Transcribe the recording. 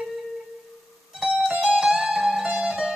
(no speech)